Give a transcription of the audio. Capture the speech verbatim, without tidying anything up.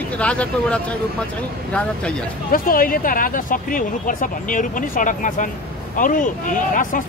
राजाको एउटा चाहिँ रूपमा चाहिँ राजा चाहिएको छ। जस्तो अहिले त राजा सक्रिय हुनुपर्छ भन्नेहरू पनि सडकमा छन्, अरू राज संस्था।